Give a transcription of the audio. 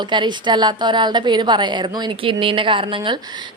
ആൾക്കാരെ ഇഷ്ടമല്ലാത്ത ഒരാളുടെ പേര് പറയായിരുന്നു, എനിക്ക് ഇന്ന ഇന്ന കാരണങ്ങൾ.